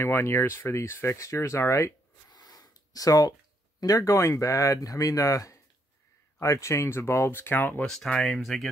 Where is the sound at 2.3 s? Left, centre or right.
Left.